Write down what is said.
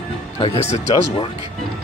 I guess it does work.